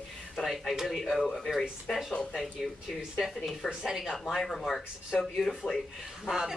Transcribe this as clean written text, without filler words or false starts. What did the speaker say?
But I really owe a very special thank you to Stephanie for setting up my remarks so beautifully.